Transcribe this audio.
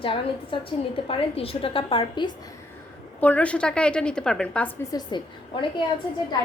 যারা নিতে চাচ্ছেন নিতে পারেন, 300 টাকা পার পিস, 1500 টাকা এটা নিতে পারবেন, 5 পিসের সেট। অনেকে আছে যে।